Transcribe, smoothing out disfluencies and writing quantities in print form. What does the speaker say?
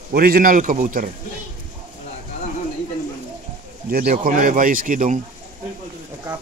Original कबूतर। ये देखो मेरे भाई इसकी दुम।